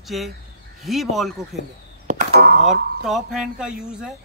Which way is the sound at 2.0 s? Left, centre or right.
Right.